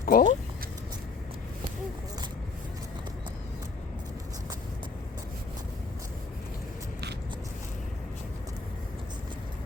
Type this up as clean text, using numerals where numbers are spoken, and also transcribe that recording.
Ko?